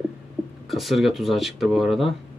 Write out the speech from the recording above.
Kasırga tuzağı çıktı bu arada.